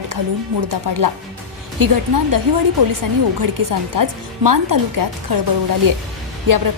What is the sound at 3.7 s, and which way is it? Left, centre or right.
A woman's voice, right.